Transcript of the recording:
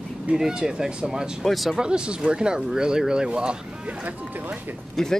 You do too. Thanks so much. Boy, so far this is working out really, really well. Yeah, I think they like it. You think?